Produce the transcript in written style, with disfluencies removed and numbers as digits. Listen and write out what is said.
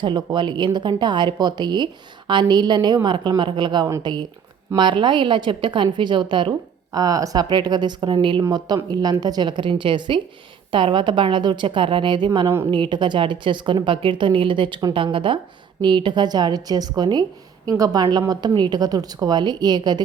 చల్లుకోవాలి. ఎందుకంటే ఆరిపోతాయి, ఆ నీళ్ళు అనేవి మరకలు మరకలుగా ఉంటాయి. మరలా ఇలా చెప్తే కన్ఫ్యూజ్ అవుతారు. సపరేట్గా తీసుకున్న నీళ్ళు మొత్తం ఇల్లంతా చిలకరించేసి తర్వాత బండ తుడిచే కర్ర అనేది మనం నీట్గా జాడిచ్చేసుకొని, బకెట్తో నీళ్ళు తెచ్చుకుంటాం కదా, నీట్గా జాడిచ్చేసుకొని ఇంకా బండ్ల మొత్తం నీట్గా తుడుచుకోవాలి. ఏ గది.